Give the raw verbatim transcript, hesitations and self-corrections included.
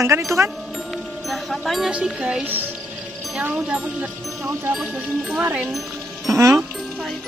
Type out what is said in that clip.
Kan itu kan? Nah, katanya sih guys, yang udah aku yang udah aku jelasin kemarin, Mm-hmm.